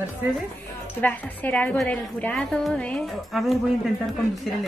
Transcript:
Mercedes. ¿Y vas a hacer algo del jurado? De... A ver, voy a intentar conducir el